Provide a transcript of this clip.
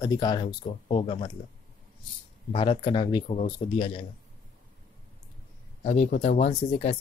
अधिकार है उसको होगा, मतलब भारत का नागरिक होगा उसको दिया जाएगा। अब एक होता है वंश से कैसे।